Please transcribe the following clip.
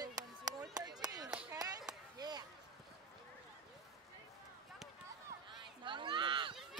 4-13, okay? Yeah.